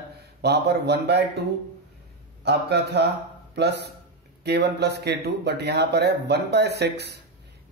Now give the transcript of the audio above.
वहां पर 1/2 आपका था plus k1 plus k2, but यहां पर है 1/6।